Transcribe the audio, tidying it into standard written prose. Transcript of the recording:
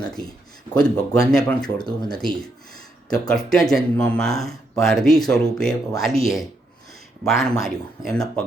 નથી, ખુદ ભગવાનને પણ છોડતું નથી. તો કૃષ્ણ જન્મમાં પારધી સ્વરૂપે વાલીએ બાણ માર્યું એમના પગ.